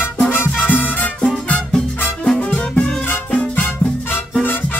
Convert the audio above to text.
(no speech)